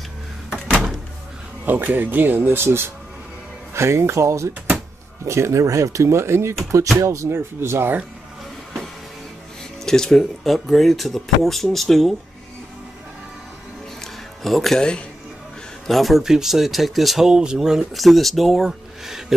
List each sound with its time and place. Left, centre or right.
1.7 s speech: right
9.8 s speech: centre
14.0 s speech: centre
15.9 s speech: centre